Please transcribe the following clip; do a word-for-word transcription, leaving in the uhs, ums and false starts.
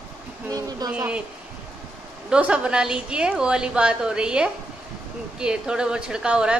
नहीं, नहीं, डोसा। डोसा बना लीजिए, वो वाली बात हो रही है कि थोड़ा बहुत छिड़काव हो रहा है।